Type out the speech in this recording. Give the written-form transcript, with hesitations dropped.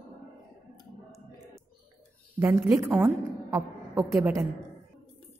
Then click on OK button.